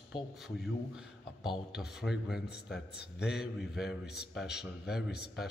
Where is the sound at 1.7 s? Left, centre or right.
Centre.